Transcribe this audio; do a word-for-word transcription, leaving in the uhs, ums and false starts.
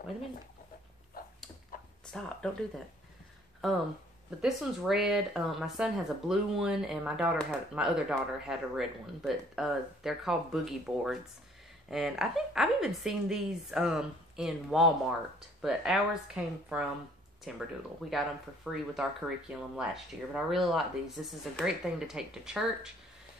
Wait a minute. Stop. Don't do that. Um, but this one's red. Um, my son has a blue one, and my daughter had, my other daughter had a red one. But uh, they're called Boogie Boards. And I think I've even seen these um, in Walmart, but ours came from Timberdoodle. We got them for free with our curriculum last year, but I really like these. This is a great thing to take to church.